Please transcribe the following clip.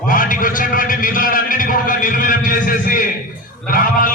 వాటికి వచ్చినటువంటి నిధులన్నిటి కూడా నిర్వీర్యం చేసేసి గ్రామాల్లో.